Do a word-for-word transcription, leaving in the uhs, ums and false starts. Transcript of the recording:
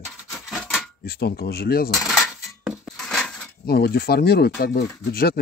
Из тонкого железа. Ну, его деформирует, как бы бюджетный.